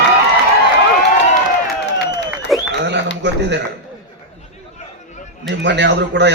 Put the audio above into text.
ಅದೆಲ್ಲ ನಮ್ಗೆ ಗೊತ್ತಿದೆ. ನಿಮ್ಮನ್ನ ಯಾವ್ದು ಕೂಡ.